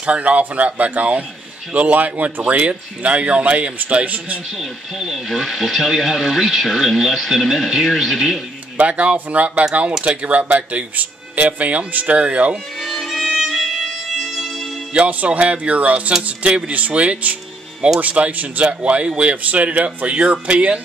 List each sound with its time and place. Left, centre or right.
0.0 s speech: right
4.6 s speech: centre
8.7 s speech: right
13.0 s violin: centre
13.5 s music: centre
15.0 s speech: right